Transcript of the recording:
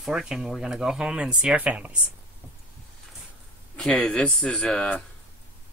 Fork, and we're going to go home and see our families. Okay, this is a.